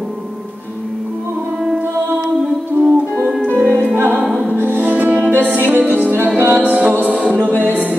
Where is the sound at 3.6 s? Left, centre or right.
Right.